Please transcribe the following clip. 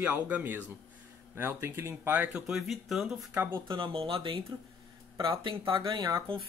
Alga mesmo, né? Eu tenho que limpar, é que eu tô evitando ficar botando a mão lá dentro para tentar ganhar confiança.